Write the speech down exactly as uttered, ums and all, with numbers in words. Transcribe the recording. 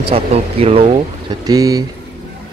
Satu kilo, jadi.